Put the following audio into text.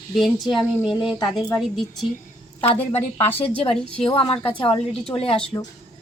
বেঞ্চে আমি মেলে তাদের বাড়ি দিচ্ছি। তাদের বাড়ির পাশের যে বাড়ি সেও আমার কাছে অলরেডি চলে আসলো।